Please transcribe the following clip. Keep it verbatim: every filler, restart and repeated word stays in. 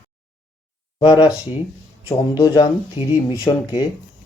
এবার আসি চন্দ্রযান থ্রি মিশনকে।